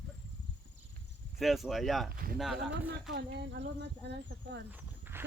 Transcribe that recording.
เสื้อสวยย่านี่น่ารัก เอารถมาก่อนแอนเอารถมาอันนั้นสะก่อน